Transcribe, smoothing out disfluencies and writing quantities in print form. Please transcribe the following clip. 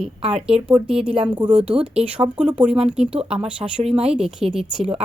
আর এরপর দিয়ে দিলাম গুঁড়ো দুধ। এই সবগুলো পরিমাণ কিন্তু আমার শাশুড়ি মাই দেখিয়ে দিচ্ছিল।